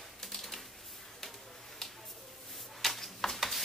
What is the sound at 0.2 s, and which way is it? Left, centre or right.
Typewriter, centre.